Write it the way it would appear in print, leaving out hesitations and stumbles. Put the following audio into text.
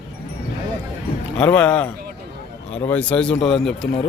60 size ఉంటుందని చెప్తున్నారు.